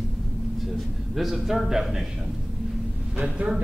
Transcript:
There's a third definition. The third